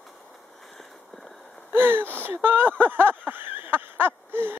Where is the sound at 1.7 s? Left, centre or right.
Right.